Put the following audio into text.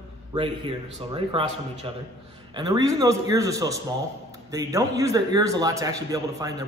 right here, so right across from each other. And the reason those ears are so small, they don't use their ears a lot to actually be able to find their